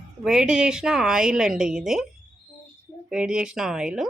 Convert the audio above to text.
వేడి చేసిన ఆయిల్ అండి ఇది, వేడి చేసిన ఆయిల్.